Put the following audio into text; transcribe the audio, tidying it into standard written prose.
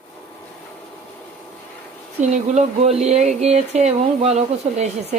চিনিগুলো গলিয়ে গিয়েছে এবং বলকও চলে এসেছে।